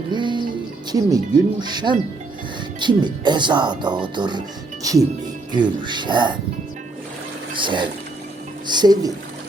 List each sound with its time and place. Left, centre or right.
0.1 s music: centre
0.9 s speech: centre
7.5 s speech: centre